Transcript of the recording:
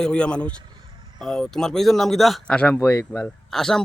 হইয়া মানুষ। তোমার পেজের নাম কিতা? আসাম বয় ইকবাল। আসাম।